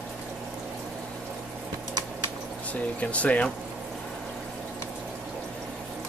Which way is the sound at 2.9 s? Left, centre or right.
Left.